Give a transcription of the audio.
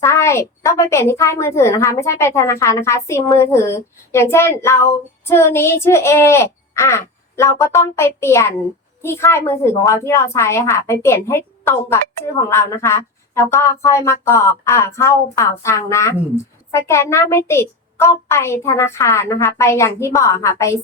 ใช่ ต้องไปเปลี่ยนที่ค่ายมือถือนะคะ ไม่ใช่ไปธนาคารนะคะ ซิมมือถือ อย่างเช่นเราชื่อนี้ชื่อ A อ่ะเราก็ต้องไปเปลี่ยนที่ค่ายมือถือของเราที่เราใช้ค่ะ ไปเปลี่ยนให้ตรงกับชื่อของเรานะคะ แล้วก็ค่อยมากรอกเข้าเป๋าตังค์นะ อืม สแกนหน้าไม่ติดก็ไปธนาคารนะคะ ไปอย่างที่บอกค่ะ ไป